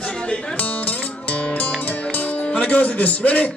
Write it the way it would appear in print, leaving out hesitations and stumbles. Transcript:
And it goes like this. Ready?